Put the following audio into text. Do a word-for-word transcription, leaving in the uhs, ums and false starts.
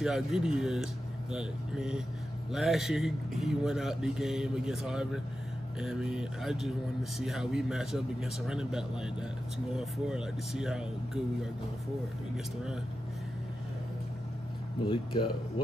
How good he is. Like, I mean, last year he, he went out the game against Harvard, and I mean, I just wanted to see how we match up against a running back like that going forward, like to see how good we are going forward against the run. Malik, uh, what